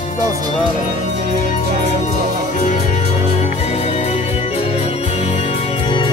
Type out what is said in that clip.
Ndazorara.